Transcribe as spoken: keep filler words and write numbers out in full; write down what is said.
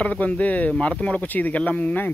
அதுக்கு வந்து மரத்து மூளை குச்சி இதுக்கு எல்லாம்னா.